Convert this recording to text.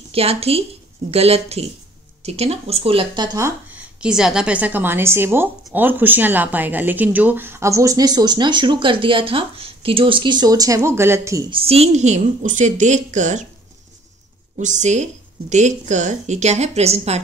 क्या थी? गलत थी, ठीक है ना। उसको लगता था कि ज़्यादा पैसा कमाने से वो और खुशियां ला पाएगा, लेकिन जो अब वो उसने सोचना शुरू कर दिया था कि जो उसकी सोच है वो गलत थी। सीइंग हिम, उसे देखकर, ये क्या है? प्रेजेंट।